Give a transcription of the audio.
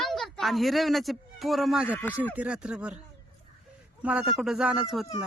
आणि ही रवीनाची पोरं माझ्यापाशी होती रात्रभर. मला तर कुठं जाणंच होत नाही.